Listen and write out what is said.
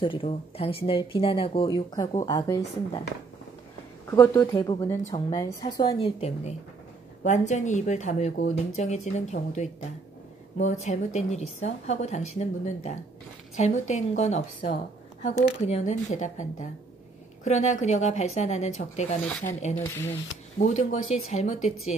소리로 당신을 비난하고 욕하고 악을 쓴다. 그것도 대부분은 정말 사소한 일 때문에. 완전히 입을 다물고 냉정해지는 경우도 있다. 뭐 잘못된 일 있어? 하고 당신은 묻는다. 잘못된 건 없어. 하고 그녀는 대답한다. 그러나 그녀가 발산하는 적대감에 찬 에너지는 모든 것이 잘못됐지.